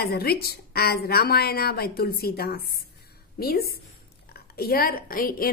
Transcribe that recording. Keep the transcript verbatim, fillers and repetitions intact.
As rich as Ramayana by Tulsidas. Means here in.